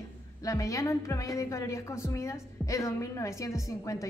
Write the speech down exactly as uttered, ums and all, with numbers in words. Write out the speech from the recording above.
La mediana del promedio de calorías consumidas es dos mil novecientos cincuenta.